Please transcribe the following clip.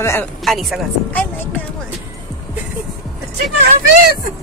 Anissa gonna say, I like that one. Check my face.